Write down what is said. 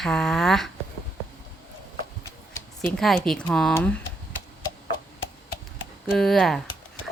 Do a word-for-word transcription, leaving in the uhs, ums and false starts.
ข่า สิงไคพริกหอม เกลือ